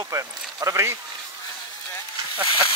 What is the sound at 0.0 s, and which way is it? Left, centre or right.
Speech, right.